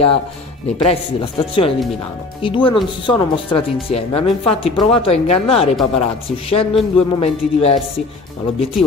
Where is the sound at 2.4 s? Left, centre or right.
Centre.